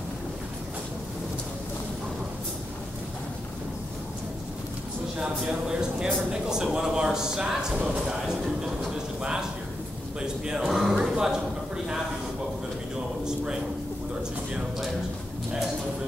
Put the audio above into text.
Switching out piano players, Cameron Nicholson, one of our saxophone guys who moved into the district last year, plays piano. I'm pretty happy with what we're going to be doing with the spring with our two piano players. Excellent.